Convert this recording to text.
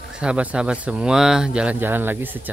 Sahabat-sahabat semua, jalan-jalan lagi secara